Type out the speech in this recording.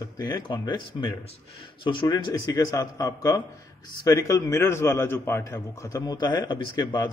सकते हैं convex mirrors. So students, इसी के साथ आपका स्फेरिकल मिरर्स वाला जो पार्ट है वो खत्म होता है। अब इसके बाद।